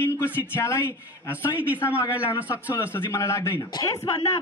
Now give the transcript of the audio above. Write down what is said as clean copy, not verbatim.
यिनको शिक्षालाई सही दिशामा अगाडि लान सक्छौँ जस्तो चाहिँ मलाई लाग्दैन। यसभन्दा।